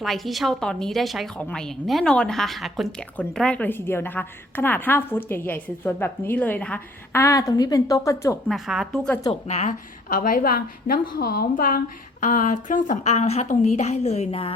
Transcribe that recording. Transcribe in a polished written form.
ใครที่เช่าตอนนี้ได้ใช้ของใหม่อย่างแน่นอนนะคะ หาคนแกะคนแรกเลยทีเดียวนะคะ ขนาด 5 ฟุตใหญ่ๆสวยๆแบบนี้เลยนะคะ ตรงนี้เป็นโต๊ะกระจกนะคะ ตู้กระจกนะ เอาไว้วางน้ำหอมวาง เครื่องสำอางนะคะ ตรงนี้ได้เลยนะ